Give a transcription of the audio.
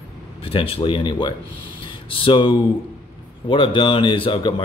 Potentially anyway. So what I've done is I've got my